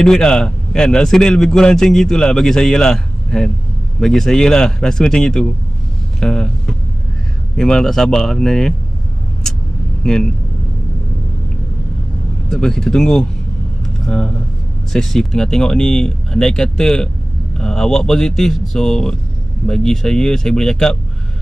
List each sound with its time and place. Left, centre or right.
0.0 s a man's voice: centre
6.1 s a sound: centre
7.5 s a man's voice: centre
10.0 s a man's voice: centre
12.4 s a man's voice: centre
13.8 s vehicle: centre
14.9 s a man's voice: centre